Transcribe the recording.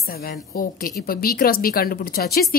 7. Okay, இப்போ B cross B கண்டுபிடிச்சாச்சு. C.